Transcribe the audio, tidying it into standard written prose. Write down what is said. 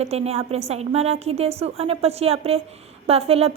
તેને આપણે સાઈડમાં રાખી દઈશું અને પછી આપણે બાફેલા.